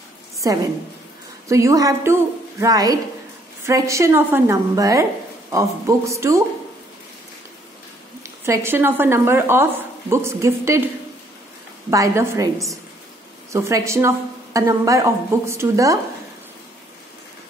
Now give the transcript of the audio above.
7. So you have to write fraction of a number of books to fraction of a number of books gifted by the friends. So fraction of a number of books to the